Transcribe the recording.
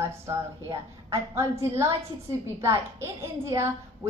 Lifestyle here, and I'm delighted to be back in India.